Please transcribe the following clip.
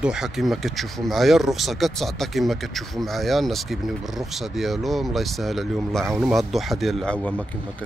الضحى كما كتشوفوا معايا، الرخصة كتعطى كما كتشوفوا معايا، الناس كيبنيو بالرخصة ديالهم، الله يسهل عليهم، الله يعاونهم. هاد الضحى ديال العوامه كما.